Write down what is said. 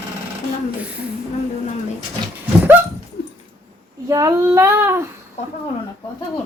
নামবে নামবে নামবে। ইয়াল্লাহ, কথা বলো না, কথা বলো।